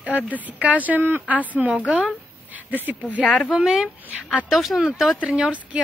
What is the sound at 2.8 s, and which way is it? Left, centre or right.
Speech, right.